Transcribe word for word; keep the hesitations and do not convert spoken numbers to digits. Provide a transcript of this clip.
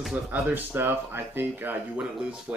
With other stuff, I think uh, you wouldn't lose flavor.